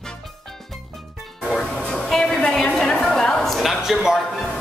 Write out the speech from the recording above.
Hey everybody, I'm Jennifer Welch. And I'm Jim Martin.